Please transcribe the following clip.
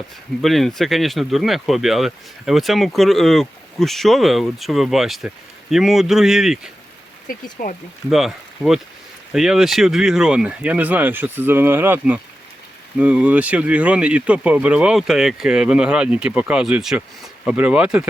Блін, це, звісно, дурне хобі, але оцьому кущове, от що ви бачите, йому другий рік. Це якийсь модний. Да, от я лишив дві грони. Я не знаю, що це за виноград, але ну, лишив дві грони і то пообривав, так як виноградники показують, що обривати.